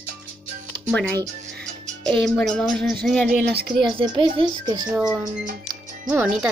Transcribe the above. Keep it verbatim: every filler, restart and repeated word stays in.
Bueno, ahí. Eh, bueno, vamos a enseñar bien las crías de peces, que son muy bonitas.